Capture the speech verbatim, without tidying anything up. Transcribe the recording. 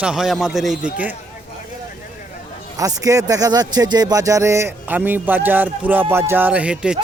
হয় আমাদের এই দিকে। আজকে দেখা যাচ্ছে যে বাজারে আমি বাজার পুরা বাজার হেঁটে।